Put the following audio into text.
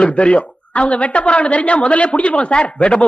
தெரியும். அவங்க வெட்ட போறாங்கன்னு தெரிஞ்சா முதல்ல புடிச்சிருப்போம் சார். வெட்ட.